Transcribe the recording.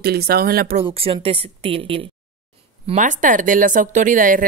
Utilizados en la producción textil. Más tarde, las autoridades